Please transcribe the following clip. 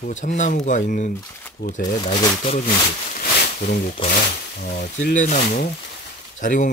참나무가 있는 곳에 낙엽이 떨어진 곳, 그런 곳과 찔레나무 자리공.